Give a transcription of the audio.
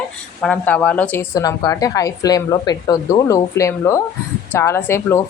మనం తవాలో చేస్తున్నాం కాబట్టి హై ఫ్లేమ్లో పెట్టొద్దు, లో ఫ్లేమ్లో చాలాసేపు లో.